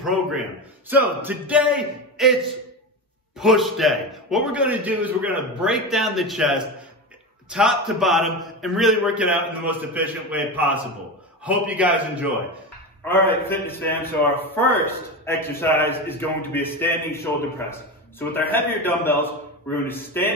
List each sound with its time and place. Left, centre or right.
0.8 s a man's voice: centre
3.3 s a man's voice: centre